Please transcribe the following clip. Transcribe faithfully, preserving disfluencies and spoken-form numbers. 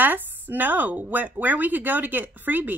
Us know wh- where we could go to get freebies.